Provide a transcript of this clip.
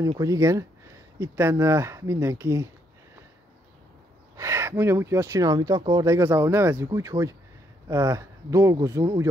Mondjuk, hogy igen, itten mindenki, mondjam úgy, hogy azt csinál, amit akar, de igazából nevezzük úgy, hogy dolgozzon úgy,